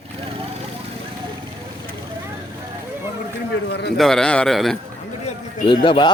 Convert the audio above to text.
இந்த வரேன் வரேன் வரேன். இந்த வா.